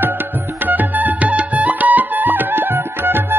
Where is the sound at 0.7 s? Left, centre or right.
Right.